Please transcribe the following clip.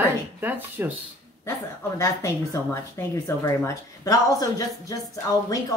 That's just... Thank you so much. Thank you so very much. But I'll also just I'll link